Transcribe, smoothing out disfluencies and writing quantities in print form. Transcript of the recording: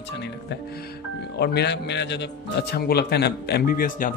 अच्छा नहीं लगता है। और मेरा ज़्यादा अच्छा हमको लगता है ना MBBS ज़्यादा।